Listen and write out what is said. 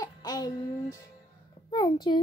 End. 1, 2.